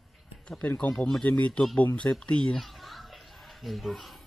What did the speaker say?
ถ้าเป็นของผมมันจะมีตัวปุ่ม safety นะ นี่ดู